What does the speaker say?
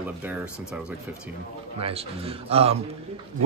Lived there since I was like 15. Nice.